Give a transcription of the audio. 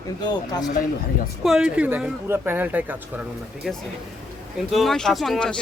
কিন্তু কাজটা কিন্তু ভারী কাজ। কোয়ালিটি দেখেন, পুরো প্যানেলটাই কাজ করানো না, ঠিক আছে? কিন্তু 950।